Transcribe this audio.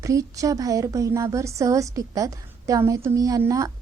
फ्रीजच्या बाहेर महिनाभर सहज टिकतात, त्यामुळे तुम्ही यांना